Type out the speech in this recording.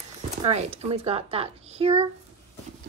All right, and we've got that here.